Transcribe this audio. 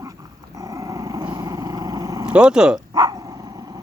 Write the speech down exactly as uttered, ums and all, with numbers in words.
Toto.